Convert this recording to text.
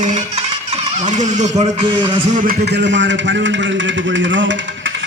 வந்திருந்து கொடுத்து ரசீது பெற்றுச் செல்லுமாறு பணிவன்புடன் கேட்டுக்கொள்கிறோம்.